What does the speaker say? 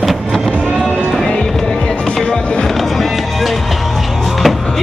Yeah, you better catch me rocking with the man.